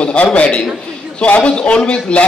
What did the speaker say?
Her wedding. So I was always